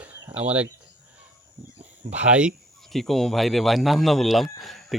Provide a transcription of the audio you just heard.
আমার এক ভাই, কি কমু ভাই রে ভাই, নাম না বললাম, ঠিক।